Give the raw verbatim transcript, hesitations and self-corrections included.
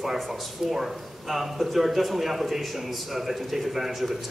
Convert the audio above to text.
Firefox four, um, but there are definitely applications uh, that can take advantage of it.